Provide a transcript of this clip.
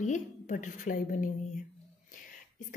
ये बटरफ्लाई बनी हुई है। इसका।